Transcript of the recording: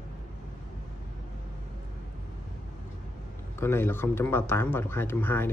Cái này là 0.38 và được 220.